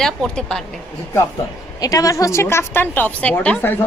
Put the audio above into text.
পড়তে পারবে। কাফতান। এটা আবার হচ্ছে কাফতান টপস একটা।